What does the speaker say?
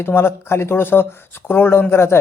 तुम्हाला खाली थोडंसं स्क्रोल डाऊन करायचं आहे.